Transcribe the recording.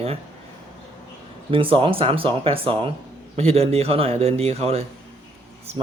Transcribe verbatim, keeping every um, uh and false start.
นะ หนึ่งสองสามสองแปดสองไม่ใช่เดินดีเขาหน่อยเดินดีเขาเลย